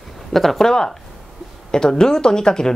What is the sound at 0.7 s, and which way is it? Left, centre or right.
Speech, centre.